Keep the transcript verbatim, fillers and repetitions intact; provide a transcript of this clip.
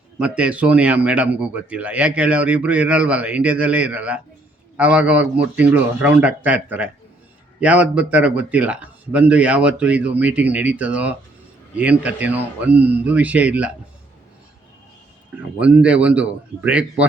ಮತ್ತು ಸೋನಿಯಾ ಮೇಡಮ್ಗೂ ಗೊತ್ತಿಲ್ಲ. ಯಾಕೆ ಹೇಳಿ, ಅವರಿಬ್ಬರು ಇರಲ್ವಲ್ಲ, ಇಂಡಿಯಾದಲ್ಲೇ ಇರಲ್ಲ. ಆವಾಗವಾಗ ಮೂರು ತಿಂಗಳು ರೌಂಡ್ ಆಗ್ತಾ ಇರ್ತಾರೆ. ಯಾವತ್ತು ಬರ್ತಾರೋ ಗೊತ್ತಿಲ್ಲ. ಬಂದು ಯಾವತ್ತು ಇದು ಮೀಟಿಂಗ್ ನಡೀತದೋ, ಏನು ಕತೆನೋ ಒಂದು ವಿಷಯ ಇಲ್ಲ. ಒಂದೇ ಒಂದು ಬ್ರೇಕ್ಫಾಸ್ಟ್.